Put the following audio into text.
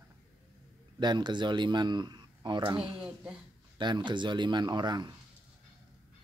Dan kezoliman orang. Iya dah. Dan kezoliman orang.